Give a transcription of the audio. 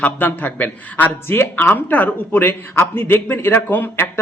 সাবধান থাকবেন। আর যে আমটার উপরে আপনি দেখবেন এরকম একটা